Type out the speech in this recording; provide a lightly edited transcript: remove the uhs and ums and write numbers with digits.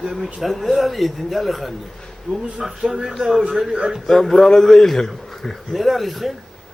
Sen nereliydin delikanlı? Domuzu tutan bir de o şey. Ben buralı değilim. Nerelisin?